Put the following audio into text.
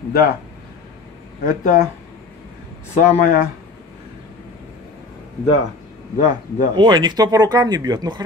Да. Это самая... Да. Ой, никто по рукам не бьет. Ну хорошо.